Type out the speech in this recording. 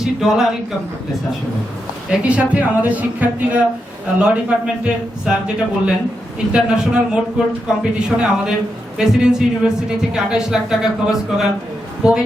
Dollar income করতেছে আসলে। একই সাথে আমাদের শিক্ষার্থীরা ল ডিপার্টমেন্টের স্যার যেটা বললেন, ইন্টারন্যাশনাল মুট কোর্ট কম্পিটিশনে আমাদের প্রেসিডেন্সি ইউনিভার্সিটি থেকে 28 লাখ টাকা খরচ করার পরে।